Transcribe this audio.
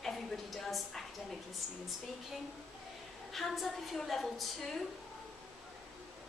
Everybody does academic listening and speaking. Hands up if you're level 2.